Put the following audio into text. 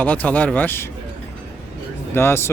Salatalar var. Daha